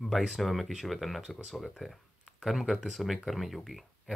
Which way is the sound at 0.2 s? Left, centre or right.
Centre.